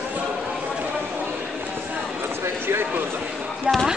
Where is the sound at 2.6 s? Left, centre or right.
Right.